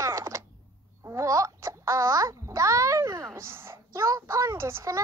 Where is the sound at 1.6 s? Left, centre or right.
Right.